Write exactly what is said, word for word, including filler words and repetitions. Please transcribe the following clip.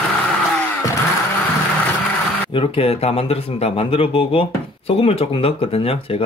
이렇게 다 만들었습니다. 만들어보고 소금을 조금 넣었거든요. 제가.